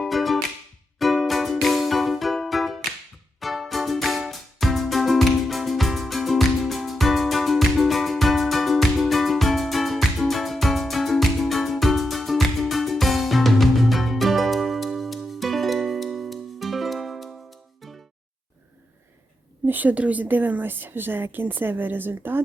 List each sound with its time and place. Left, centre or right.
0.0 s music: centre
19.6 s a woman's voice: right